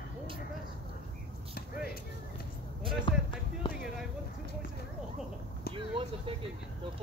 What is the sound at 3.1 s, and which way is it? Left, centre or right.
Speech, left.